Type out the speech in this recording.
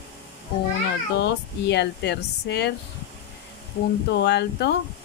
1, 2 y al tercer punto alto.